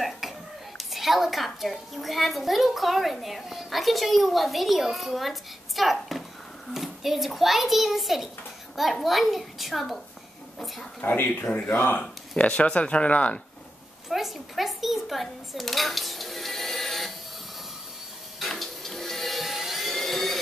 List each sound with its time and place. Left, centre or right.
0.7 s a child's voice: centre
11.0 s speech: left
12.0 s speech: left
14.0 s speech: centre
18.4 s a sound: centre